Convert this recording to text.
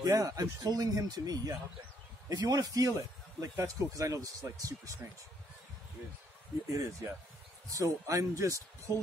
Yeah, I'm pulling him to me, yeah. Okay. If you want to feel it, like that's cool, because I know this is like super strange. It is. It is, yeah. So I'm just pulling.